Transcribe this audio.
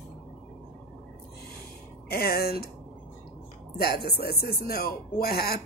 And that just lets us know what happened.